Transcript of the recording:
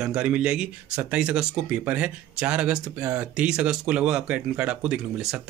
जानकारी मिल जाएगी। 27 अगस्त को पेपर है, 4 अगस्त 23 अगस्त को लगभग आपका एडमिट कार्ड आपको देखने को मिले।